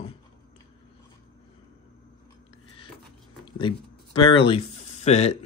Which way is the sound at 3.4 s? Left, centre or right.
Centre.